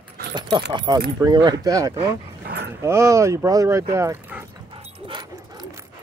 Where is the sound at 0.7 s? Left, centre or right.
Centre.